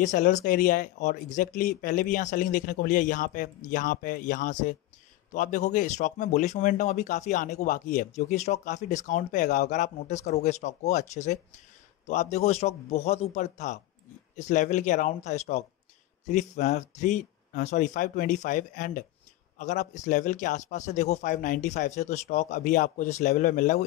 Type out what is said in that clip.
ये सेलर्स का एरिया है और एग्जैक्टली पहले भी यहाँ सेलिंग देखने को मिली है, यहाँ पे, यहाँ पे, यहाँ से। तो आप देखोगे स्टॉक में बुलिश मोमेंटम अभी काफ़ी आने को बाकी है, क्योंकि स्टॉक काफ़ी डिस्काउंट पे है। अगर आप नोटिस करोगे स्टॉक को अच्छे से तो आप देखो स्टॉक बहुत ऊपर था, इस लेवल के अराउंड था स्टॉक 525 एंड अगर आप इस लेवल के आसपास से देखो 595 से, तो स्टॉक अभी आपको जिस लेवल पे मिल रहा है वो।